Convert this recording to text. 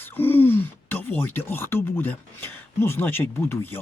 Давайте, а хто буде? Ну, значить, буду я.